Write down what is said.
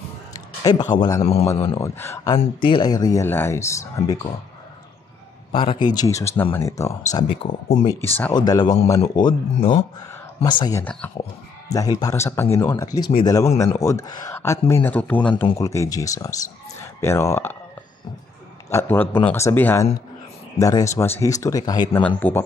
Ay baka wala namang manonood. Until I realize, sabi ko, para kay Jesus naman ito. Sabi ko, kung may isa o dalawang manood, no, masaya na ako. Dahil para sa Panginoon, at least may dalawang nanood at may natutunan tungkol kay Jesus. Pero, at tulad po ng kasabihan, the rest was history kahit naman po.